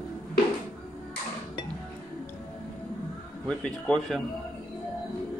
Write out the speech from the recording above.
Выпить кофе.